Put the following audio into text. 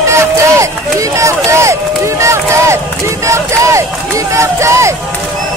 Liberté! Liberté! Liberté! Liberté! Liberté!